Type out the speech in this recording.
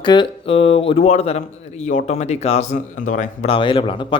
നമുക്ക് ഒരുപാട് തരം ഈ ഓട്ടോമാറ്റിക് കാർസ് എന്താ പറയുക ഇവിടെ അവൈലബിൾ ആണ്.